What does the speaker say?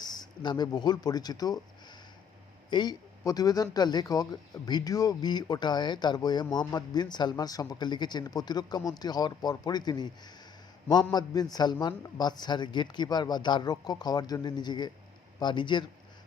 নামে বহুল পরিচিত। এই প্রতিবেদনটা লেখক ভিডিও বি ওটায় তার বইয়ে মোহাম্মদ বিন সালমান সম্পর্কে লিখেছেন, প্রতিরক্ষা মন্ত্রী হওয়ার পরপরই তিনি মোহাম্মদ বিন সালমান বাদশার গেটকিপার বা দ্বাররক্ষক হওয়ার জন্য নিজেকে বা নিজের